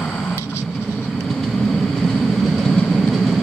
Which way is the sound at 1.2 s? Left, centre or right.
Centre.